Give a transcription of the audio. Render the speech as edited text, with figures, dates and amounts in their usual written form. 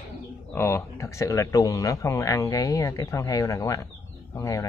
Ồ, thật sự là truồng nó không ăn cái phân heo này các bạn. Phân heo này.